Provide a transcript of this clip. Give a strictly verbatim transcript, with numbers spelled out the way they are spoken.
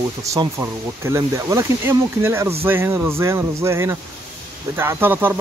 وتتصنفر والكلام ده، ولكن إيه ممكن الاقي رزايه هنا رزايه هنا رزايه هنا بتاع ثلاث أربع.